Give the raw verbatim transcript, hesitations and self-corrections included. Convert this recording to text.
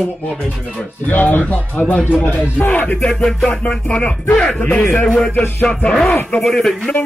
Want more bass in the verse. Yeah, I, can't, I won't do more bass. You're dead when bad man turn up. Dead. So don't say a word, just shut up. Nobody big no.